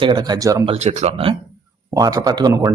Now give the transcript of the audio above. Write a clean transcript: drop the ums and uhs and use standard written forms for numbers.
ఇక్కడ ఖర్జూరం పళ్ళ చెట్లు ఉన్నాయి. వాటర్ పట్టుకుని.